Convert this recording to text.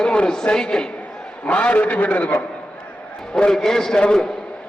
ஒரு சைக்கிள். மாடு வெற்றி பெற்றது. ஒரு கேஸ் ஸ்டவ்.